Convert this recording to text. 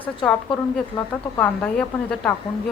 असं चॉप करून घेतला होता, तो कांदाही आपण इथं टाकून घेऊ.